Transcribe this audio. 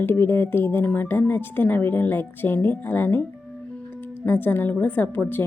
Video అయితే ఇదనమాట. నచ్చితే నా వీడియోని లైక్ చేయండి, అలానే నా ఛానల్ కూడా సపోర్ట్ చేయండి.